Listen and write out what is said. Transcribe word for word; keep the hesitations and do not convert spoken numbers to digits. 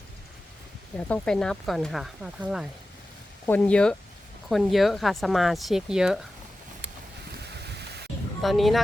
เดี๋ยวต้องไปนับก่อนค่ะ ว่าเท่าไหร่ คนเยอะ คนเยอะค่ะ สมาชิกเยอะ ตอนนี้นะ